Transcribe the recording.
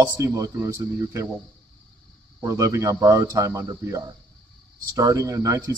All steam locomotives in the UK were living on borrowed time under BR. Starting in